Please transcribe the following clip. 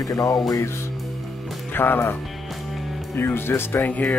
You can always kind of use this thing here.